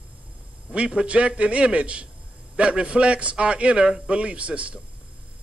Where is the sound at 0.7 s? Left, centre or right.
Right.